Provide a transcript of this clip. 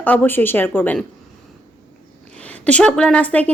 অবশ্যই শেয়ার করবেন। তো সবগুলো নাস্তায়।